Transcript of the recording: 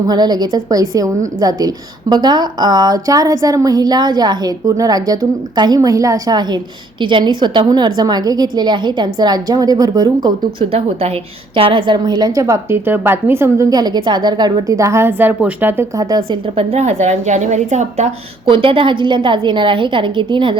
तुम्हाला लगेचच पैसे येऊन जातील. बघा, 4000 महिला ज्या आहेत, पूर्ण राज्यातून काही महिला अशा आहेत की ज्यांनी स्वतःहून अर्ज मागे घेतलेले आहे, त्यांचं राज्यामध्ये भरभरून कौतुकसुद्धा होत आहे. 4000 महिलांच्या बाबतीत बातमी समजून घ्या. लगेच आधार कार्डवरती 10,000, पोस्टात खातं असेल तर 15,000. आणि जानेवारीचा हप्ता कोणत्या 10 जिल्ह्यांत आज येणार आहे? कारण की 3000.